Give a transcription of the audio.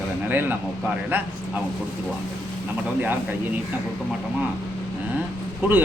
நிலையில் நம்ம உட்காரையில் அவங்க கொடுத்துருவாங்க. நம்மகிட்ட வந்து யாரும் கையை நீட்டினா கொடுக்க மாட்டோமா? கொடு.